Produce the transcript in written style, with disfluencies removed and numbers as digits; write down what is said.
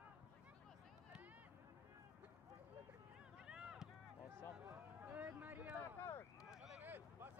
Awesome. Good, Mario.